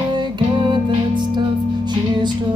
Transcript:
Got that stuff she stole.